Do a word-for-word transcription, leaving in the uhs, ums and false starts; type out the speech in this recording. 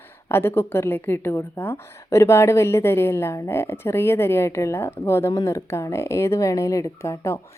അത് കുക്കറിലേക്ക് ഇട്ട് കൊടുക്കുക. ഒരുപാട് വലിയ തരിയല്ലാണ്, ചെറിയ തരിയായിട്ടുള്ള ഗോതമ്പ് നുറുക്കാണ്. ഏത് വേണേലും എടുക്കാം കേട്ടോ.